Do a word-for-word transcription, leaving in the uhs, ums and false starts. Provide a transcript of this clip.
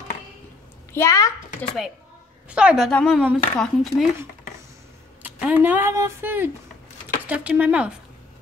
Yeah? Just wait. Sorry about that, my mom was talking to me. And now I have all food stuffed in my mouth.